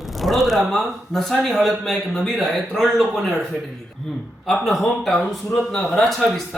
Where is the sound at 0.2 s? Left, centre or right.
Centre.